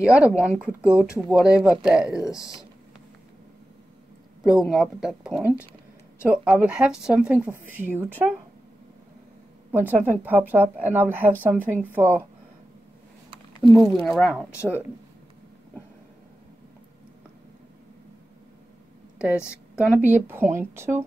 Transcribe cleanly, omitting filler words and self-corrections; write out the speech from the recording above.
The other one could go to whatever that is blowing up at that point. So I will have something for future when something pops up, and I will have something for moving around. So there's gonna be a point to.